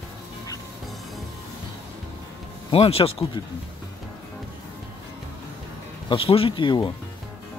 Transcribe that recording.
Он сейчас купит. Обслужите его.